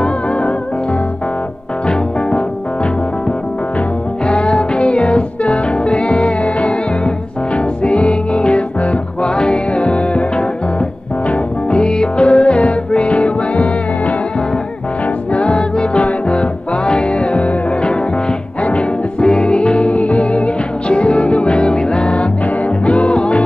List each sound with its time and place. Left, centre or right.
4.3 s music: left
15.3 s music: left